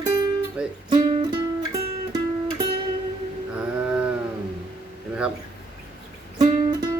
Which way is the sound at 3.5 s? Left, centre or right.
Centre.